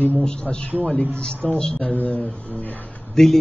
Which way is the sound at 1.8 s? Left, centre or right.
Left.